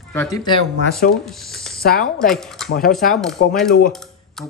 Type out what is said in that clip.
Rồi tiếp theo mã số 6 đây, mã số 6 một con máy lua. Một